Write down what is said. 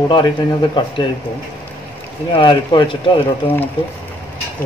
ചൂടാറി കഴിഞ്ഞാൽ അത് കട്ടിയായി പോകും. ഇനി അരിപ്പ വെച്ചിട്ട് അതിലോട്ട് നമുക്ക്.